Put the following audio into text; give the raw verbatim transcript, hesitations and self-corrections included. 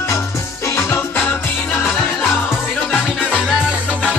Y no camina de lado. Y no camina de lado, no.